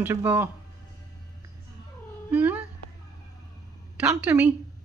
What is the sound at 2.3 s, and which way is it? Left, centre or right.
Speech, centre.